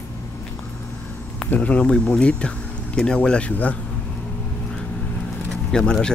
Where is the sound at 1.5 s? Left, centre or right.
Centre.